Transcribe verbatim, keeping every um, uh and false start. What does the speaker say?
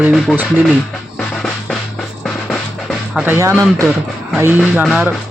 देवी पोचलेली. आता यानंतर आई जाणार.